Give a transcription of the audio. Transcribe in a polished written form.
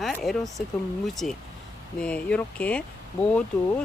에로스 금무지. 네, 이렇게 모두.